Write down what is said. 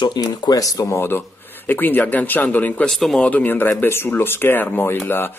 In questo modo. E quindi agganciandolo in questo modo mi andrebbe sullo schermo il